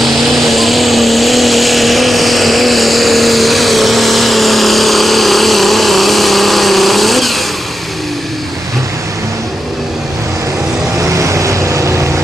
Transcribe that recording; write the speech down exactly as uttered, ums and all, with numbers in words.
(no speech)